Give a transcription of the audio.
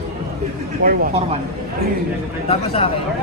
4-1. 4-1. Tapos sa akin,